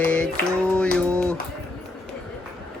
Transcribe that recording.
To you.